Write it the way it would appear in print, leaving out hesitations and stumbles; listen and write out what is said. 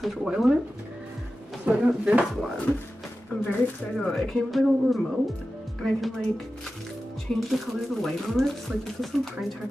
There's oil in it. So I got this one. I'm very excited about it. It came with like a little remote and I can like change the color of the light on this. Like this is some high-tech.